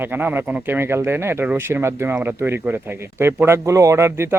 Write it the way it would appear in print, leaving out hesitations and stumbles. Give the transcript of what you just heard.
থাকে না, আমরা কোনো কেমিক্যাল দেই না, এটা রশির মাধ্যমে আমরা তৈরি করে থাকি। তো এই প্রোডাক্টগুলো অর্ডার দিতে।